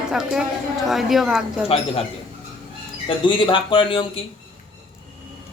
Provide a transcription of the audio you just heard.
তাকে 6 দিয়ে ভাগ যাবে। 6 দিয়ে ভাগ যাবে। তা 2 দিয়ে ভাগ করার নিয়ম কি?